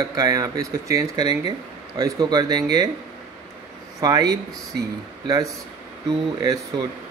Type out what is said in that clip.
रखा है यहाँ पे, इसको चेंज करेंगे और इसको कर देंगे 5C plus 2SO।